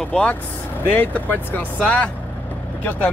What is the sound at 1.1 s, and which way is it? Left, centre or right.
Speech, left.